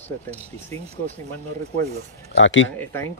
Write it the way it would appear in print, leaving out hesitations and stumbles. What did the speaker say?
75, si mal no recuerdo. Aquí. Están en